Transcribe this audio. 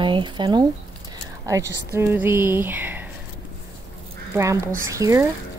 My fennel. I just threw the brambles here.